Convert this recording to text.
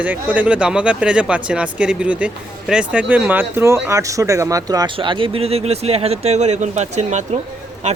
এক কথা এগুলো ধামাকা প্রাইজে পাচ্ছেন আজকের এই ভিডিওতে। প্রাইস থাকবে মাত্র 800 টাকা, মাত্র 800। আগে ভিডিওতে এগুলো ছিল 1000 টাকা করে, এখন পাচ্ছেন মাত্র।